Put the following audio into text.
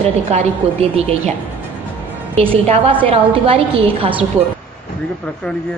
अधिकारी को दे दी गई है। इटावा से राहुल तिवारी की एक खास रिपोर्ट। देखिए, प्रकरण ये।